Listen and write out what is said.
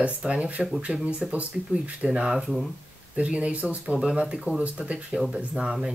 Straně však učebnice poskytují čtenářům, kteří nejsou s problematikou dostatečně obeznámeni.